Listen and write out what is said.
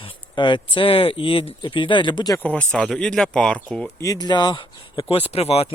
Це і підійде для будь-якого саду, і для парку, і для якогось приватного.